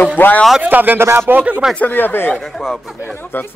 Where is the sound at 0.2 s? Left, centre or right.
Left.